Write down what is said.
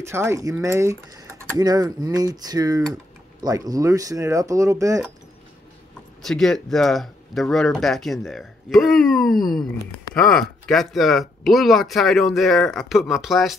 Tight, you may, you know, need to like loosen it up a little bit to get the rudder back in there. Boom! Huh? Got the blue Loctite on there. I put my plastic.